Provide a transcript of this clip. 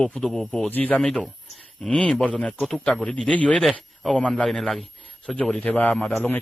Pudobo po ji jamei do. Borjone ekko tuktak guri dide hi oyede? Ogoman lagine lagi. Sojjo guri theba mada longe.